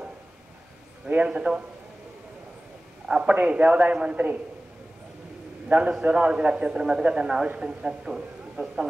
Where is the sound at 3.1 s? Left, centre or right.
Centre.